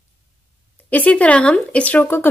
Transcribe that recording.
इसी तरह हम इस रो को।